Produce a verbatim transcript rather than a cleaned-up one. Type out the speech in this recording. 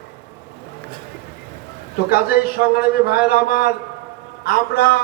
তো কাজেই সংগ্রামী ভাইয়েরা আমার, আমরা।